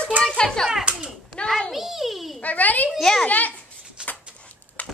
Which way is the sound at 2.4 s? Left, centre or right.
Left.